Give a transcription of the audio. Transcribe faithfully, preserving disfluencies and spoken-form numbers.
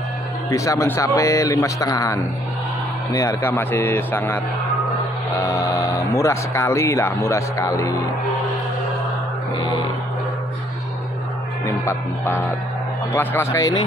Bisa mencapai lima setengahan. Ini harga masih sangat uh, murah sekali lah, murah sekali. Ini, ini empat empat. Kelas-kelas kayak ini.